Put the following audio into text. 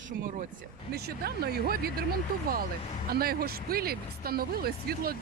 Році. Нещодавно його відремонтували, а на його шпилі встановили.